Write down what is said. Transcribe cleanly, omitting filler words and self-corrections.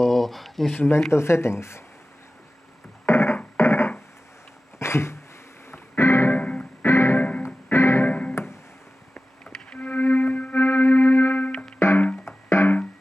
Instrumental settings.